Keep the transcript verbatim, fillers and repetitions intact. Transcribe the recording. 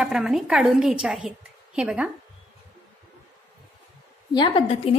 याप्रमाणे काढून घ्यायचे आहेत. हे बघा, या पद्धतीने.